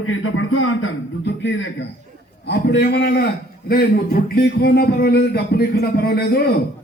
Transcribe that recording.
ఇట్లా పడుకో అంటారు దుడ్లు లేక. అప్పుడు ఏమన్నా, రే నువ్వు దుడ్లు లేకున్నా పర్వాలేదు, డబ్బులు లేకున్నా పర్వాలేదు.